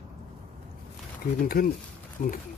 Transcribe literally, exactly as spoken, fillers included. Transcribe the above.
คือมันขึ้นมัน